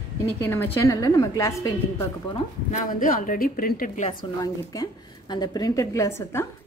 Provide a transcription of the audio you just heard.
இன்றைக்கி நம்ம சேனலில் நம்ம கிளாஸ் பெயிண்டிங் பார்க்க போகிறோம். நான் வந்து already printed class ஒன்று வாங்கியிருக்கேன். அந்த பிரிண்டட் கிளாஸை தான்